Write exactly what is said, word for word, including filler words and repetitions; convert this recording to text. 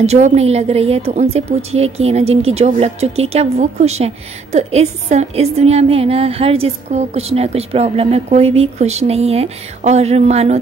Job नहीं लग रही है, तो उनसे पूछिए कि है ना जिनकी जॉब लग चुकी है क्या वो खुश हैं। तो इस इस दुनिया में है ना हर जिसको कुछ ना कुछ प्रॉब्लम है, कोई भी खुश नहीं है। और मानो।